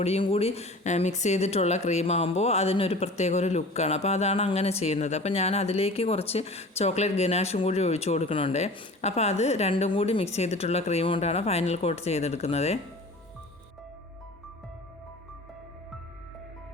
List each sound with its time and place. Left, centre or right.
0.0 s speech: left